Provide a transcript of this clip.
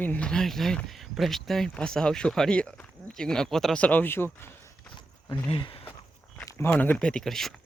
નાઈ નાઈ ફ્રેશ થઈને પાછા આવશું, હારી ચીકના કોતરા સરાવશું અને ભાવનગર ભેતી કરીશું.